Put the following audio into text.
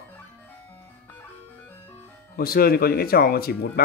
Hồi xưa thì có những cái trò mà chỉ một.